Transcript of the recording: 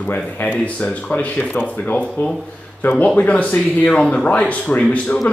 Where the head is, so it's quite a shift off the golf ball. So what we're going to see here on the right screen, we're still going